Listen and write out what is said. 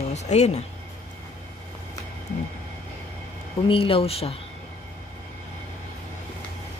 Ayun na. Umilaw siya.